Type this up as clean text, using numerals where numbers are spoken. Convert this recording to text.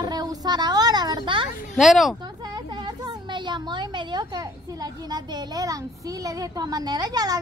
Reusar ahora, ¿verdad? Negro. Entonces este Gerson me llamó y me dijo que si las jeans de él eran, sí, le dije, de todas maneras ya la